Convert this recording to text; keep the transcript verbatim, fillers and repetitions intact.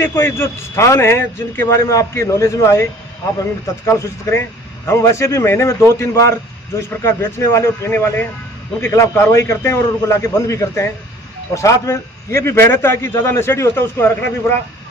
कोई जो स्थान है जिनके बारे में आपकी नॉलेज में आए, आप हमें तत्काल सूचित करें। हम वैसे भी महीने में दो तीन बार जो इस प्रकार बेचने वाले और पीने वाले हैं उनके खिलाफ कार्रवाई करते हैं और उनको लाके बंद भी करते हैं। और साथ में ये भी भय रहता है कि ज़्यादा नशेड़ी होता है उसको रखना भी बड़ा।